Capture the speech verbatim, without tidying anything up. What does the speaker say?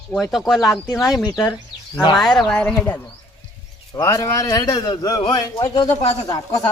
ઓય તો કોઈ લાગતી નહીં મીટર. આ વાયર વાયર હેડ્યા છે. વારે વારે હેડે તો જો હોય. ઓય જો તો પાછો ઝાટકો.